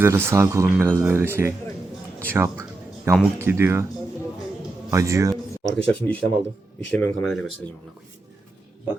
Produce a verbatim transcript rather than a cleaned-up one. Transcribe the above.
Üzere sağ kolum biraz böyle şey çap, yamuk gidiyor. Acıyor. Arkadaşlar, şimdi işlem aldım. İşlemi ön kamerayla göstereceğim amına koyayım. Bak.